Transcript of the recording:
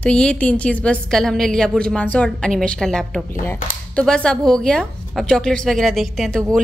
तो ये 3 चीज़ बस कल हमने लिया बुर्जमान से, और अनिमेश का लैपटॉप लिया है। तो बस अब हो गया। अब चॉकलेट्स वगैरह देखते हैं तो वो।